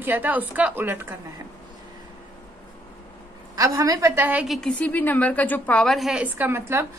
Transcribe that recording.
किया था उसका उलट करना है। अब हमें पता है कि किसी भी नंबर का जो पावर है, इसका मतलब।